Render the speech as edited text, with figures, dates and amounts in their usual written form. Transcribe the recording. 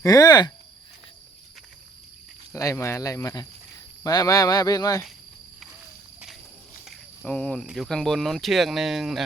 เฮ้ย ไล่มาไล่มา มามามาเบนมา นู่นอยู่ข้างบนโน้นเชือกหนึ่งนะ